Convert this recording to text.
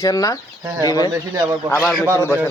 না? হ্যাঁ, মেশিনে আবার আবার মেশিনে।